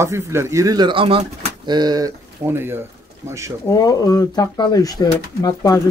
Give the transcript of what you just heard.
Hafifler, iriler ama o ne ya maşallah. O takkalı işte matbaacı.